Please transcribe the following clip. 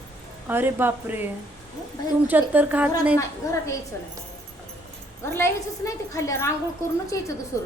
अरे बापरे. बाहेर तुमच्यात तर खात नाही. घरात नाही, घरात यायचं नाही, घरला यायचंच नाही. ते खाल्ल्यावर आंघोळ करूनच यायचं दुसरं.